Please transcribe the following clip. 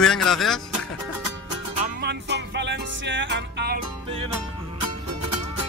Bien, gracias. A man from Valencia and Albino.